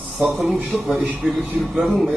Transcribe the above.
Satılmışlık ve işbirlikçiliklerinin.